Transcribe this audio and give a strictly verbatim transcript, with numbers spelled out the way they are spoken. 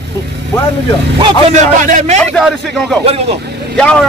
What happened to you? What come about that, man? I'm telling you how this shit gonna go. Where it gonna go? Y'all.